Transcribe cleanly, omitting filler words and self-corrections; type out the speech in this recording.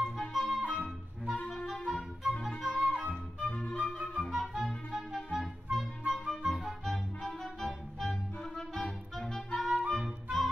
(no speech)